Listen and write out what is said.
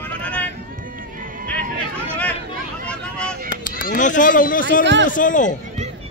Uno solo, uno solo, uno solo.